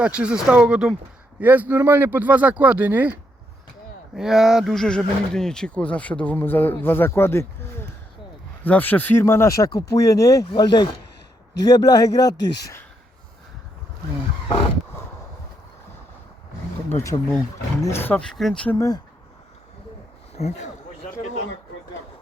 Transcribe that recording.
A czy zostało go dom? Jest normalnie po dwa zakłady, nie? Ja dużo, żeby nigdy nie ciekło, zawsze dowómy za dwa zakłady. Zawsze firma nasza kupuje, nie? Waldek, dwie blachy gratis. No. To by trzeba było miejsca przykręcimy. Tak.